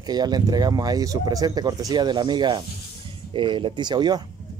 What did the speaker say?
Que ya le entregamos ahí su presente, cortesía de la amiga Leticia Ulloa.